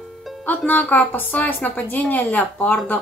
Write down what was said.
Однако, опасаясь нападения леопарда,